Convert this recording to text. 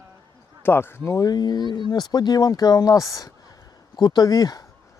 Так, ну і несподіванка у нас кутові.